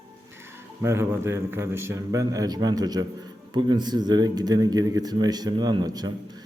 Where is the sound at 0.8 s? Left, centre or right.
Centre.